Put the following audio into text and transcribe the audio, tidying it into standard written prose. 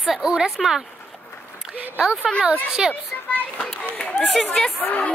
Oh, that's my. Those from those chips. This is just.